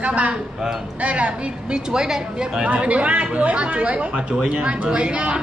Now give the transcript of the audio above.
Cao Bằng. Vâng. Đây là bi chuối đây, bi chuối đây. Hoa chuối, hoa chuối. Hoa chuối nha. Hoa chuối nha.